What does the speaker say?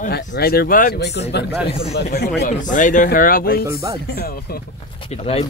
Rider Bugs. Rider Harabons. Rider.